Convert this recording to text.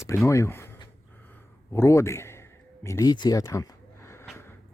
Спиною уроди, міліція там.